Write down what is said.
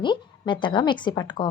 మెత్తగా మిక్సీ పట్టుకోవాలి.